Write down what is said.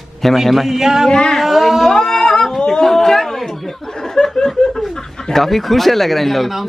हेमा हेमा काफी खुश है लग रहा है इन लोग।